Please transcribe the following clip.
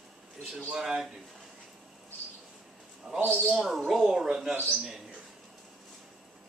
This is what I do. I don't want a roller or nothing in here.